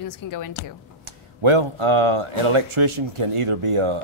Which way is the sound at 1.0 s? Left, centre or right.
Right.